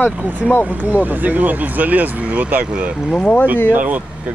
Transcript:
Снимал хоть лотос. Я говорю, он тут залез, блин, вот так вот. Ну молодец. Тут народ как